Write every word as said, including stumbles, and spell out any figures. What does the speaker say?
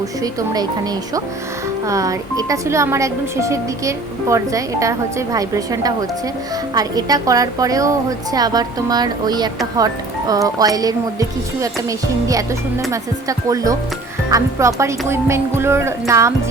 অবশ্যই তোমরা এখানে এসো। আর এটা ছিল আমার একদম শেষের দিকের পর্যায়ে, এটা হচ্ছে ভাইব্রেশনটা হচ্ছে। আর এটা করার পরেও হচ্ছে আবার তোমার ওই একটা হট অয়েলের মধ্যে কিছু একটা মেশিন দিয়ে এত সুন্দর ম্যাসাজটা করলো। আমি প্রপার ইকুইপমেন্টগুলোর নাম।